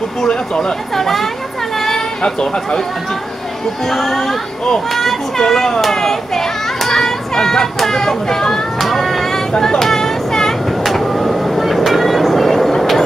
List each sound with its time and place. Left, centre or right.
0.2 s speech: centre
0.9 s speech: centre
1.8 s a sound: centre
2.2 s speech: centre
3.9 s speech: centre
5.4 s a child's voice: centre
8.7 s a sound: centre
9.8 s train: centre
10.9 s vehicle: centre